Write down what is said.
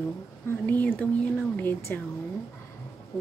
2ရက်3ရက်လောက်လည်းကြာအောင်။